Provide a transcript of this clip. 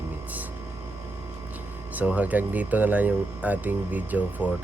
Limits. So hanggang dito na lang yung ating video for